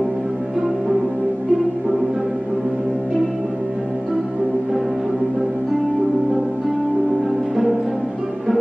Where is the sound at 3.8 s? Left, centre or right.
Centre.